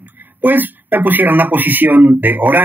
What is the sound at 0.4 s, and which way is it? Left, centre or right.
Speech, right.